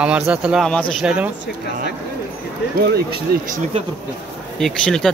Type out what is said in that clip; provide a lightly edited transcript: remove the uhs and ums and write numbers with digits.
Amortizatorlar hammasi ishlaydimi? Bo'l, ikki kishilikda turibdi. Ikki kishilikda.